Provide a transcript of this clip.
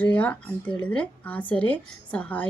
ಅಂತೇಳಿದರೆ ಆಸರೆ, ಸಹಾಯ.